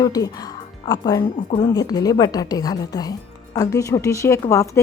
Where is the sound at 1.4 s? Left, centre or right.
Left.